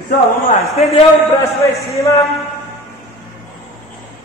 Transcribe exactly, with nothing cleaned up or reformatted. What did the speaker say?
Pessoal, vamos lá. Estendeu o braço lá em cima.